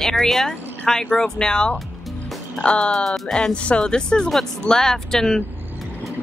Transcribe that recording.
Area, Highgrove now. And so this is what's left, and